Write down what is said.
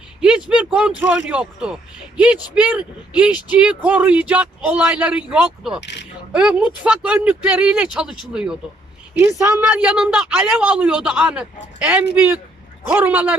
Hiçbir kontrol yoktu. Hiçbir işçiyi koruyacak olayları yoktu. Mutfak önlükleriyle çalışılıyordu. İnsanlar yanında alev alıyordu anı. En büyük korumaları.